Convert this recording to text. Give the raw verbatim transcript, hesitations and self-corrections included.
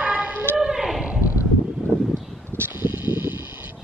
Moving!